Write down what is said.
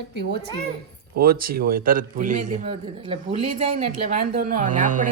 શક્તિ ઓછી હોય. ઓછી હોય, તરત ભૂલી જાય. ધીમે ધીમે એટલે ભૂલી જાય ને, એટલે વાંધો ન આવે. આપણે.